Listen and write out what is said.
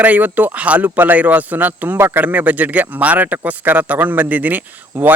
ಇವತ್ತು ಹಾಲು ಫಲ ಇರೋ ಹಸುನ ತುಂಬ ಕಡಿಮೆ ಬಜೆಟ್ಗೆ ಮಾರಾಟಕ್ಕೋಸ್ಕರ ತಗೊಂಡು ಬಂದಿದ್ದೀನಿ.